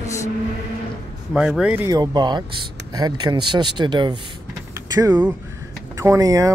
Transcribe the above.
My radio box had consisted of two 20